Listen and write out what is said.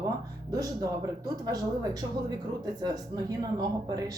Дуже добре. Тут важливо, якщо в голові крутиться, з ноги на ногу перейшли.